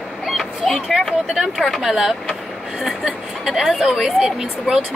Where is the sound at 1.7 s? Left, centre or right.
Centre.